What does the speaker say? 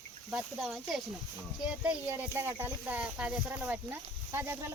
బతుకుదామని చేసినాం. చేస్తే ఈ ఏడు ఎట్లా కట్టాలి? ఇప్పుడు 10 ఎకరాలు పట్టినా 10 ఎకరాలు.